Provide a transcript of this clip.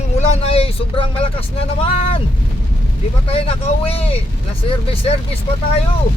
Ulan ay sobrang malakas na naman. Di ba tayo nakauwi? Na service-service pa tayo.